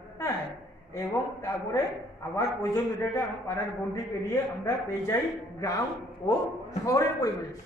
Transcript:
হ্যাঁ, এবং তারপরে আবার প্রয়োজন মিটাটা আমার পাড়ার গণ্ডি পেরিয়ে আমরা পেয়ে যাই গ্রাম ও শহরের পরিবেশ।